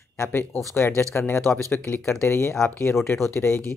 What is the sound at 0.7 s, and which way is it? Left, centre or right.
Speech, left.